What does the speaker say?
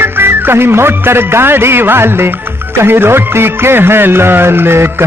कहीं मोटर गाड़ी वाले, कहीं रोटी के हैं लाल।